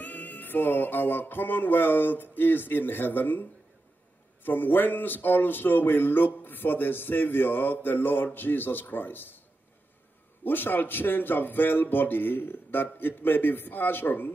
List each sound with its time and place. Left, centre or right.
0.0 s speech: left
10.4 s speech: left